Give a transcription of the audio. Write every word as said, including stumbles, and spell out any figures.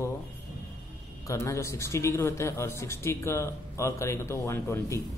करना जो sixty degree होता है और सिक्सटी का और करेंगे तो वन ट्वेंटी।